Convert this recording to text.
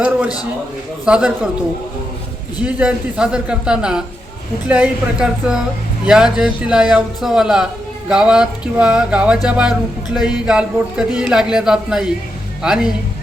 दरवर्षी सादर करतो. ही जयंती सादर करताना कुठल्याही प्रकारचं या जयंतीला, या उत्सवाला गावात किंवा गावाच्या बाहेरून कुठलंही गालबोट कधीही लागल्या जात नाही आणि.